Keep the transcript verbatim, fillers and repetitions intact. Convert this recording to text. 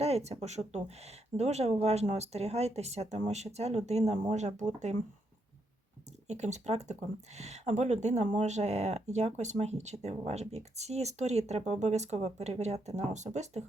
По шуту, дуже уважно остерігайтеся, тому що ця людина може бути якимсь практиком, або людина може якось магічити у ваш бік. Ці історії треба обов'язково перевіряти на особистих.